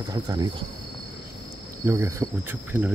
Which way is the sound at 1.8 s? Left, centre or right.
Centre.